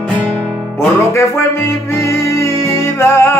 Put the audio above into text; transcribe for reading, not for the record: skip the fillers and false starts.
Por lo que fue mi vida.